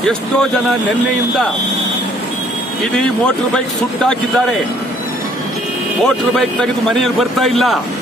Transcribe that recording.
ಎಷ್ಟೋ ಜನ ನಿನ್ನೆಯಿಂದ ಇಡೀ ಮೋಟರ್ ಬೈಕ್ ಸುಟ್ಟಾಕಿದ್ದಾರೆ. ಮೋಟರ್ ಬೈಕ್ ತೆಗೆದು ಮನೆಯಲ್ಲಿ ಬರ್ತಾ ಇಲ್ಲ.